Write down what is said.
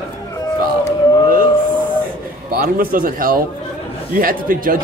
Bottomless. Bottomless doesn't help. You had to pick Judge.